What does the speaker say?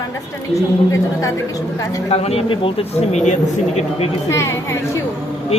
Understanding সম্পর্কের জন্য তাদেরকে শুধু কাজ। তার মানে আপনি বলতে চাচ্ছেন মিডিয়াতে সিন্ডিকেট ঢুকে গেছে? হ্যাঁ, শিওর। এই।